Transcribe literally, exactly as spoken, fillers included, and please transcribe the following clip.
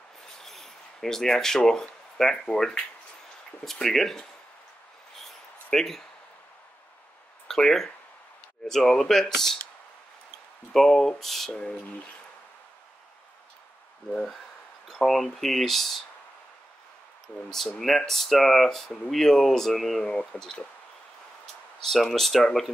Here's the actual backboard. It's pretty good. Big, clear. There's all the bits, bolts and the column piece and some net stuff and wheels and all kinds of stuff. So I'm gonna start looking.